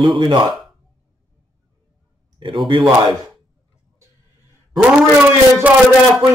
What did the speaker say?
Not. It will be live. Brilliant autograph for